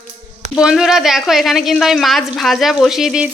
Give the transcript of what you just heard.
বন্ধুরা দেখো, এখানে কিন্তু আমি মাছ ভাজা বসিয়ে দিয়েছি।